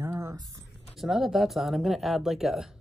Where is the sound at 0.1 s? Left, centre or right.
Right.